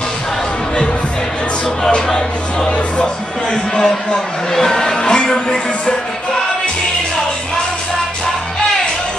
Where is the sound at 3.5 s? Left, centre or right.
Centre.